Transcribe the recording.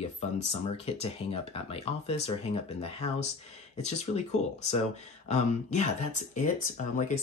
A fun summer kit to hang up at my office or hang up in the house. It's just really cool. So yeah, that's it. Like I